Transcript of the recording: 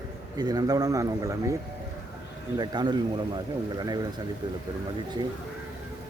இது நந்தவனம், நான் உங்கள் அமீர். இந்த காணொலி மூலமாக உங்கள் அனைவரும் சந்திப்பதில் பெரும் மகிழ்ச்சி.